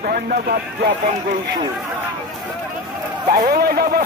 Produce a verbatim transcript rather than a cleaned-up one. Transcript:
ধন্যবাদ জ্ঞাপন কৰিছো। বাহিৰলৈ যাব।